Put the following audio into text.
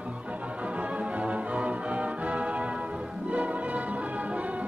(no speech)